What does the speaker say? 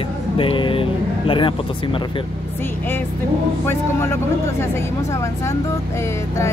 De la Arena Potosí me refiero. Sí, pues como lo comento, o sea, seguimos avanzando.